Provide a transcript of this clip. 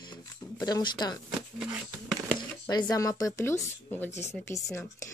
Потому что бальзам АП+, вот здесь написано,